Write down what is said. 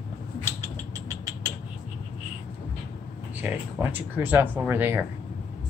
Okay, why don't you cruise off over there?